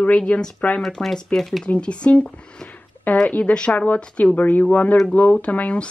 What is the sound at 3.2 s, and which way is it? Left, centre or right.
Speech, left.